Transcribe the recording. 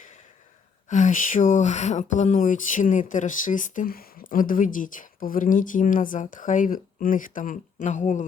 що планують чинити рашисти. Одведіть, поверніть їм назад. Хай в них там на голову.